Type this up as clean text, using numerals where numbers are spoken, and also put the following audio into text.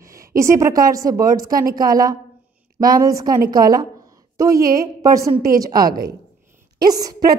इसी प्रकार से बर्ड्स का निकाला, मैमल्स का निकाला, तो ये परसेंटेज आ गई। इस।